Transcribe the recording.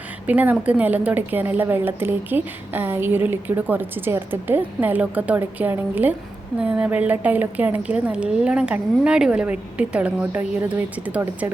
പിന്നെ നമുക്ക് നിലം തുടയ്ക്കാനുള്ള വെള്ളത്തിലേക്ക് ഈ ഒരു ലിക്വിഡ് കുറച്ച് ചേർത്തിട്ട് നിലമൊക്കെ തുടയ്ക്കുകയാണെങ്കിൽ, വെള്ള ടൈലൊക്കെ ആണെങ്കിൽ നല്ലോണം കണ്ണാടി പോലെ വെട്ടിത്തിളങ്ങും കേട്ടോ ഈ ഒരു ഇത് വെച്ചിട്ട്.